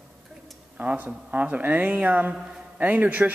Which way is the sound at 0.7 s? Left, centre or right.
Right.